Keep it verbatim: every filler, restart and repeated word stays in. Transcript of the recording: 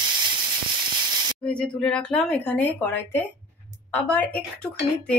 ভেজে তুলে রাখলাম। এখানে কড়াইতে আবার একটুখানি তেল।